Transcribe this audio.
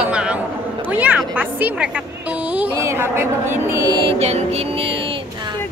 Mau. Maunya apa sih mereka tuh? Nih HP begini, jangan gini. Nah.